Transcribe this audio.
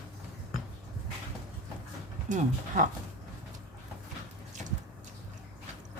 ผัก